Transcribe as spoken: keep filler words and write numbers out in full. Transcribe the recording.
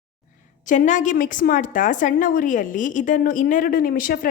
ಚೆನ್ನಾಗಿ ಮಿಕ್ಸ್ ಮಾಡ್ತಾ ಸಣ್ಣ ಉರಿಯಲ್ಲಿ ಇದನ್ನು ಇನ್ನೆರಡು ನಿಮಿಷ ಫ್ರೈ.